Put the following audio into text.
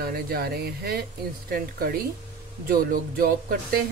बनाने जा रहे हैं इंस्टेंट कढ़ी। जो लोग जॉब करते हैं।